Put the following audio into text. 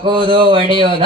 ಹಾಕುವುದು, ಒಡೆಯೋದು.